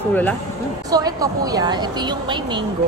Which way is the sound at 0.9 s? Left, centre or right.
Centre.